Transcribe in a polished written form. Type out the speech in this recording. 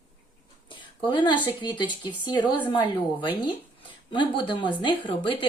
Коли наші квіточки всі розмальовані, ми будемо з них робити.